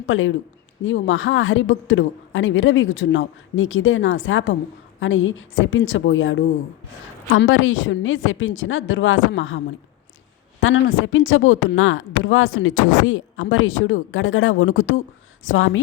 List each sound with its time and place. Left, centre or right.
0.0 s speech: left
10.6 s speech: left